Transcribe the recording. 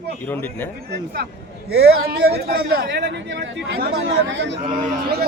ఈ రెండింటినే. ఏ అన్ని.